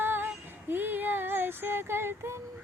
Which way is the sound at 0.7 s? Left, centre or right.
Right.